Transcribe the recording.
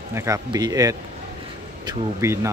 นะครับ B8 to B9.